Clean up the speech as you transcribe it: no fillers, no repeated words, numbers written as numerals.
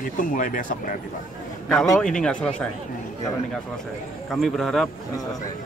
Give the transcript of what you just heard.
Itu mulai besok berarti, Pak. Kalau ini nggak selesai, kalau ini nggak selesai, kami berharap.